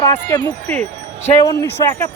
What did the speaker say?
আজকে মুক্তি সেই 1971।